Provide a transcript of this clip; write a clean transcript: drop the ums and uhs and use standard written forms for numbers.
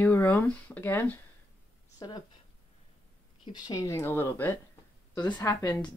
New room again. Setup keeps changing a little bit. So this happened